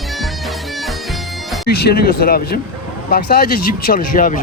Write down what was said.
İş yerini göster abicim. Bak sadece Jeep çalışıyor abicim.